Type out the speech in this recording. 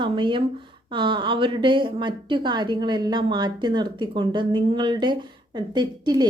സമയം അവരുടെ മറ്റു കാര്യങ്ങളെല്ലാം മാറ്റി നിർത്തിക്കൊണ്ട് നിങ്ങളുടെ തെറ്റിലേക്ക്.